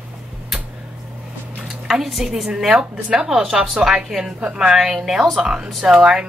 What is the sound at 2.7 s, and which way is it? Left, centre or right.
A woman's voice, right.